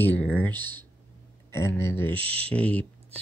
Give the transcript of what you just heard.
Meters, and it is shaped.